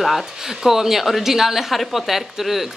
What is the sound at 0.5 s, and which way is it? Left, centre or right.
A woman's voice, centre.